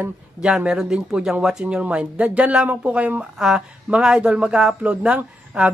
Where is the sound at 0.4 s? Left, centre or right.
Centre.